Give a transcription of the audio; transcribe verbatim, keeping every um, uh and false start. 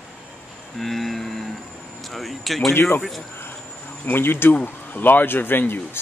Mm, uh, can, can When you you repeat? When you do larger venues.